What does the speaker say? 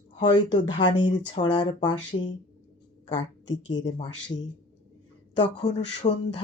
হয়তো ধানের ছড়ার পাশে কার্তিকের মাসে, তখন সন্ধ্যা।